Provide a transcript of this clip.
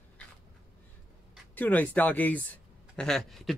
Two nice doggies. The